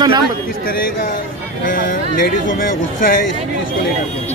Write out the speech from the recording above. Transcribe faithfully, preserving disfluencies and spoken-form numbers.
नाम किस तरह का लेडीज़ों में गुस्सा है इस चीज़ को लेकर के?